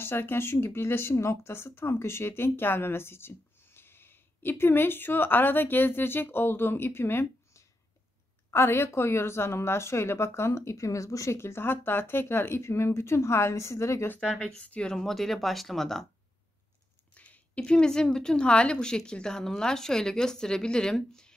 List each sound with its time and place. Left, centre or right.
0.0 s speech: left
8.5 s a woman's voice: left
14.4 s a woman's voice: centre
15.0 s speech: centre
17.1 s a sound: left
17.6 s a woman's voice: centre